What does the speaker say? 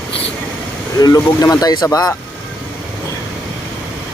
Lulubog naman tayo sa baha.